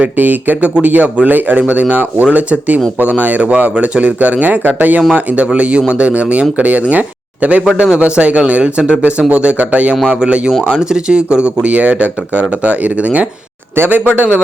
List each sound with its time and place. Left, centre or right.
0.0 s speech: right
7.6 s speech: centre
13.7 s speech: right